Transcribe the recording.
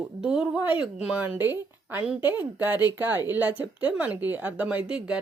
దూర్వాయుగ్మ అండి అంటే గరిక. ఇలా చెప్తే మనకి అర్థమైంది.